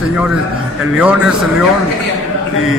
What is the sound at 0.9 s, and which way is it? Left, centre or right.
Speech, centre.